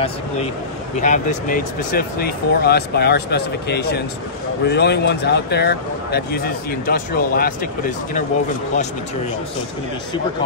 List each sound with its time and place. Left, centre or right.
1.0 s speech: left